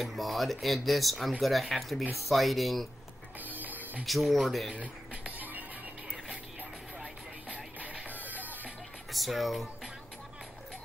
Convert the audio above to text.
Mod, and this I'm gonna have to be fighting Jordan. So.